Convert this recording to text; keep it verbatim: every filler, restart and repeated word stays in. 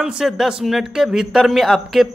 से दस मिनट के भीतर में आपके।